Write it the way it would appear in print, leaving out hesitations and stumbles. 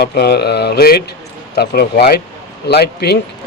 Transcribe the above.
আপনার রেড, তারপরে white, light pink.